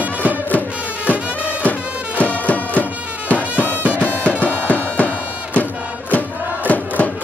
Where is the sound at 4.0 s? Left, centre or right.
Left.